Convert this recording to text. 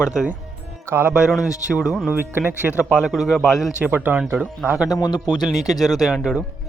పడుతుంది. కాలభైరవుని శివుడు నువ్వు ఇక్కడనే క్షేత్ర పాలకుడిగా బాధ్యతలు చేపట్టు అంటాడు. నాకంటే ముందు పూజలు నీకే జరుగుతాయి అంటాడు.